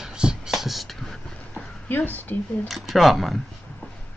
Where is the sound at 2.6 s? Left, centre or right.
Centre.